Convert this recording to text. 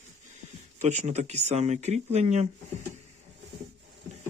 Точно такі саме кріплення.